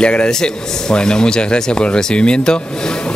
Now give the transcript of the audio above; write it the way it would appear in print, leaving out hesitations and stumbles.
Le agradecemos. Bueno, muchas gracias por el recibimiento.